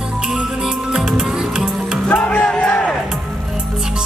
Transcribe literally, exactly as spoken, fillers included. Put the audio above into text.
개군했단 말야.